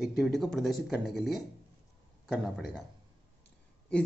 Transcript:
Activity को प्रदर्शित करने के लिए करना पड़ेगा। इस।